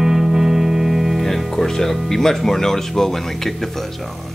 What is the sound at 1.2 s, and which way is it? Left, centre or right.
Music, centre.